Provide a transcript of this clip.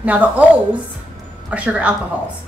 Now the ols are sugar alcohols.